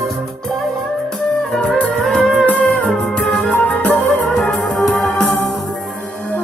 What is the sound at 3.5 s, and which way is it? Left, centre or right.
Music, left.